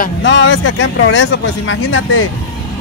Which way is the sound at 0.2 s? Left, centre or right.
Left.